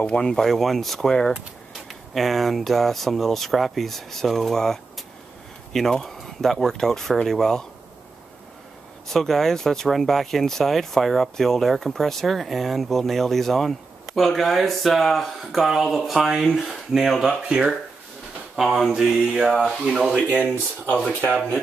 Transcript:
1x1 square and some little scrappies. So, you know, that worked out fairly well. So guys, let's run back inside, fire up the old air compressor, and we'll nail these on. Well guys, got all the pine nailed up here on the, you know, the ends of the cabinet.